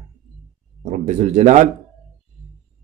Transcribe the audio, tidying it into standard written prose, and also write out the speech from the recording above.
رب ذو الجلال.